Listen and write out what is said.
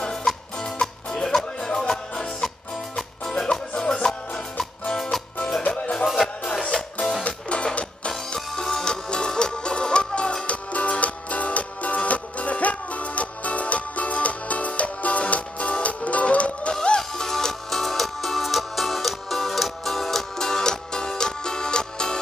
Y la que baila con ganas, la cumbia está pasada, la que baila con ganas.